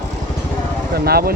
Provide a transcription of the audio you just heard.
না বলে।